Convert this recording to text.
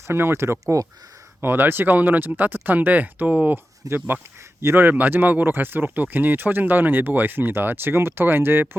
설명을 드렸고, 날씨가 오늘은 좀 따뜻한데 또 이제 막 1월 마지막으로 갈수록 또 굉장히 추워진다는 예보가 있습니다. 지금부터가 이제